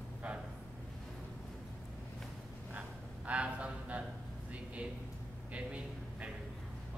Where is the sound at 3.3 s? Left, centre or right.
Centre.